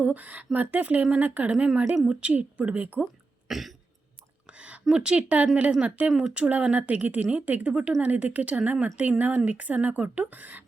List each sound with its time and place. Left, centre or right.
0.0 s speech: right
1.5 s speech: right
3.5 s cough: centre
4.4 s a sound: right
4.9 s speech: centre; by 10.6 s right